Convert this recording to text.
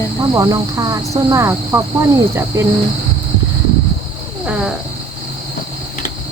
มาบอกน้องคาดส่วนมากครอบครัวนี้จะเป็น